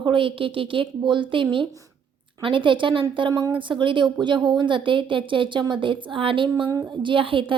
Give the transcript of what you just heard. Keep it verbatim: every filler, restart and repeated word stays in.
हळू एक एक एक एक बोलते मी. आणि त्याच्यानंतर मग सगळी देवपूजा होऊन जाते त्याच्या याच्यामध्येच. आणि मग जे आहे तर.